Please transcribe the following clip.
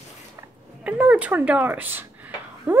Another $20.